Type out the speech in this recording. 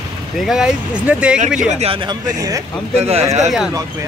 देखा गाइस, इसने देख भी लिया। ध्यान है, हम पे नहीं है, हम पे नहीं है इसका ध्यान।